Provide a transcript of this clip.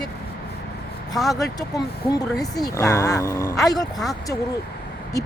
과학을 조금 공부를 했으니까 아, 이걸 과학적으로.